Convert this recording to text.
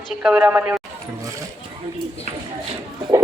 ಚಿಕ್ಕ ವಿರಾಮ.